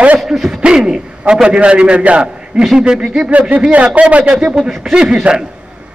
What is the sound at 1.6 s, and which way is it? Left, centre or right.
Speech, right.